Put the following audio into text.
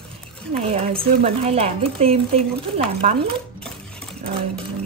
Cái này hồi xưa mình hay làm với Tim, Tim cũng thích làm bánh lắm. Rồi mình.